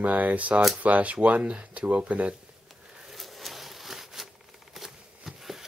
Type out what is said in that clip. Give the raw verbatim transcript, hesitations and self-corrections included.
My S O G Flash one to open it.